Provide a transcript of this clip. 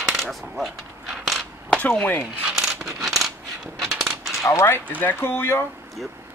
That's a lot. 2 wings. All right, is that cool, you all? Yep.